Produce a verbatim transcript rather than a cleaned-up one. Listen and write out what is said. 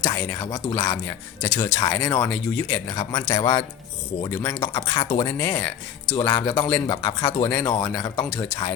ใจนะครับว่าตูรามเนี่ยจะเฉิดฉายแน่นอนใน ยู ยี่สิบเอ็ด นะครับมั่นใจว่าโหเดี๋ยวแม่งต้องอัพค่าตัวแน่ๆตูรามจะต้องเล่นแบบอัพค่าตัวแน่นอนนะครับต้องเฉิดฉาย